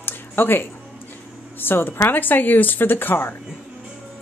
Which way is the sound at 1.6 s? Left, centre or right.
Left.